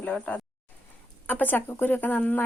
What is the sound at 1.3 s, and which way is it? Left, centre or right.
Speech, left.